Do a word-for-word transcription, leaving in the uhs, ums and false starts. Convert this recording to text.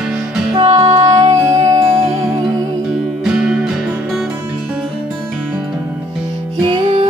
Crying. You.